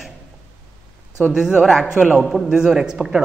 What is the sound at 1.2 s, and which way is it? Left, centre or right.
Speech, centre.